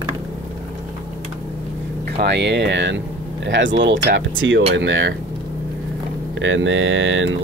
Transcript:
Cayenne. It has a little Tapatio in there. And then